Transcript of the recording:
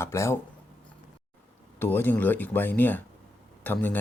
บแล้ว ตั๋วยังเหลืออีกใบเนี่ย ทำยังไง